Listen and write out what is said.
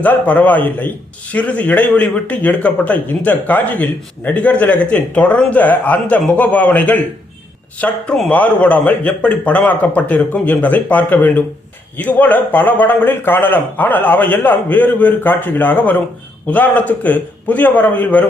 பரவாயில்லை. சிறிது இடைவெளி விட்டு எடுக்கப்பட்ட இந்த காட்சியில் நடிகர் திலகத்தின் தொடர்ந்த அந்த முகபாவனைகள் சற்றும் மாறுபடாமல் எப்படி படமாக்கப்பட்டிருக்கும் என்பதை பார்க்க வேண்டும். இதுபோல பல படங்களில் காணலாம். ஆனால் அவையெல்லாம் வேறு வேறு காட்சிகளாக வரும். உதாரணத்துக்கு புதிய பறவையில் வரும்.